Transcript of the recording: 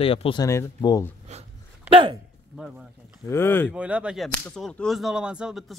Pul sanaydi, bo'ldi. Bor, bor aka. Ey. Bo'ylab aka, bitta sog'liqni o'zini olaman desa, bitta.